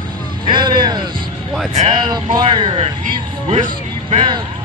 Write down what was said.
It is What? Adam Meyer, Heath Whiskey Ben.